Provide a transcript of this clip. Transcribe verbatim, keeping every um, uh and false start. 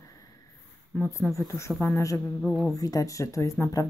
Mocno wytuszowane, żeby było widać, że to jest naprawdę.